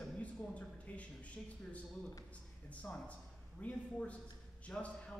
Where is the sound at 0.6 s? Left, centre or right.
Centre.